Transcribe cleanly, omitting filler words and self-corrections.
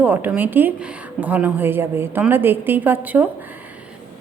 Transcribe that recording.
Automatic ঘন হয়ে যাবে। তোমরা দেখতেই পাচ্ছ।